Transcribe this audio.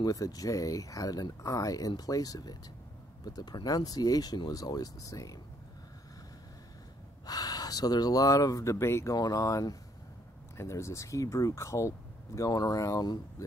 With a J had an I in place of it, but the pronunciation was always the same. So there's a lot of debate going on, and there's this Hebrew cult going around.